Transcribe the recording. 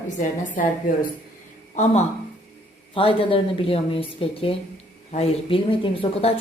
Üzerine serpiyoruz. Ama faydalarını biliyor muyuz peki? Hayır, bilmediğimiz o kadar.